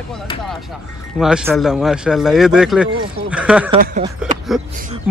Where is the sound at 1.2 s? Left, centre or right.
Centre.